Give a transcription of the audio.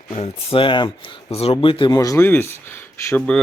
Це зробити можливість, щоб.